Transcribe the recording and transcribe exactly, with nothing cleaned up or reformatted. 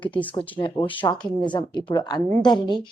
తీసుకొచ్చిన ఓ షాకింగ్ నిజం ఇప్పుడు అందరినీ.